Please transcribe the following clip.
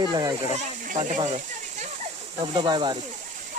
का इकडं पाठीमागं धबधबा आहे बारीक.